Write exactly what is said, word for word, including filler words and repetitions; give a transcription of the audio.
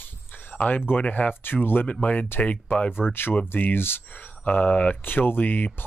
I am going to have to limit my intake by virtue of these uh, kill the